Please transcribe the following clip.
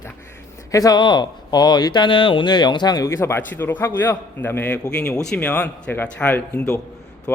해서 일단은 오늘 영상 여기서 마치도록 하고요. 그 다음에 고객님 오시면 제가 잘 인도.